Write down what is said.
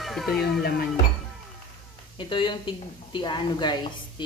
Ito yung laman niya. Ito yung ano guys,